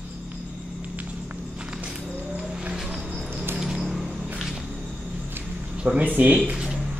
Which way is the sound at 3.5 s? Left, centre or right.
Centre.